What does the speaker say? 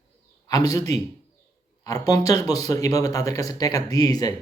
আমি যদি আর 50 বছর এভাবে তাদের কাছে টাকা দিয়েই যাই।